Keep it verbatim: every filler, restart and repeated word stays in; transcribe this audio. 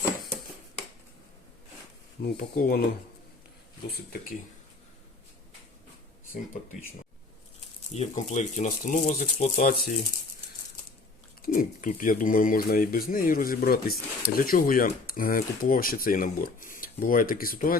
Ну, упаковано досить таки симпатично. Є в комплекті настанова з експлуатації. Ну, тут, я думаю, можна і без неї розібратись. Для чого я е, купував ще цей набор? Бувають такі ситуації.